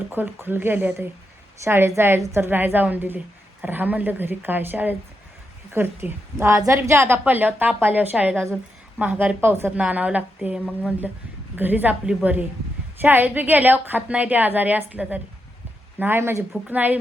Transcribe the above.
खोल खोल गेले ते. शाळेत जायचं तर नाही जाऊन दिले. राहा म्हणलं घरी, काय शाळेत हे करते. आजारी जादा पडल्यावर, ताप आल्यावर शाळेत अजून महागारी पावसात आणावं लागते. मग म्हणलं घरीच आपली बरी. शाळेत बी गेल्यावर खात नाही ते आजारी असलं तरी. नाही म्हणजे भूक नाही.